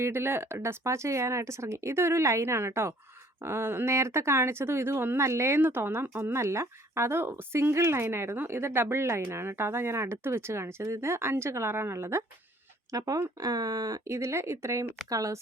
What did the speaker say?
സ്പീഡിൽ ഡെസ്പാച്ച് ചെയ്യാനായിട്ട് ശ്രമിക്കും. ഇതൊരു ലൈനാണ് കേട്ടോ. നേരത്തെ കാണിച്ചതും ഇതും ഒന്നല്ലേ എന്ന് തോന്നാം, ഒന്നല്ല, അത് സിംഗിൾ ലൈനായിരുന്നു, ഇത് ഡബിൾ ലൈനാണ് കേട്ടോ. അതാണ് ഞാൻ അടുത്ത് വെച്ച് കാണിച്ചത്. ഇത് 5 കളറാണുള്ളത്. അപ്പം ഇതിൽ ഇത്രയും കളേഴ്സ്.